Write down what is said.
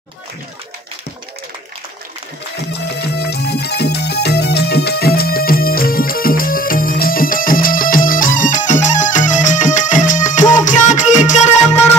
तू क्या की करे।